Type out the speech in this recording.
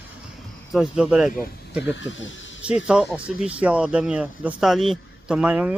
Coś dobrego tego typu. Ci, co osobiście ode mnie dostali, to mają.